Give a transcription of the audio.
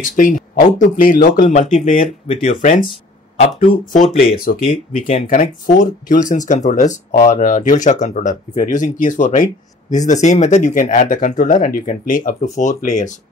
Explain how to play local multiplayer with your friends up to 4 players. Okay, we can connect 4 DualSense controllers or DualShock controller. If you are using PS4, right, this is the same method. You can add the controller and you can play up to 4 players.